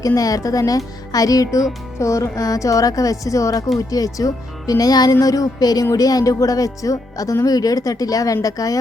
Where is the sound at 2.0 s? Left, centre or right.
Left.